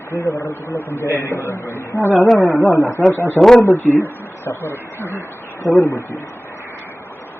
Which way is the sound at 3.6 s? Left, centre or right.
Left.